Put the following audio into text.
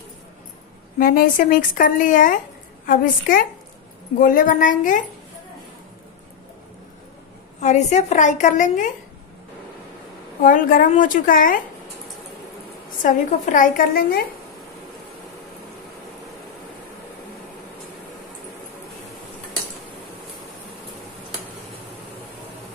मैंने इसे मिक्स कर लिया है। अब इसके गोले बनाएंगे और इसे फ्राई कर लेंगे। ऑयल गरम हो चुका है, सभी को फ्राई कर लेंगे।